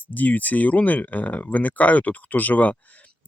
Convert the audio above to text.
Дію цієї руни виникають, от хто живе.